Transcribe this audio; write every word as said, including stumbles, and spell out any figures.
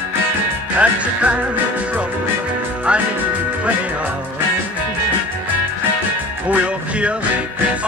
That's the kind of trouble I need plenty of. For your kiss.